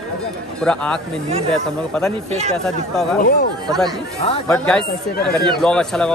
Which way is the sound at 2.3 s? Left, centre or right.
Right.